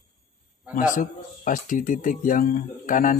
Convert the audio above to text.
Masuk pas di titik yang kanan.